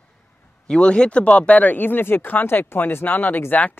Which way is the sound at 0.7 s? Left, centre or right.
Left.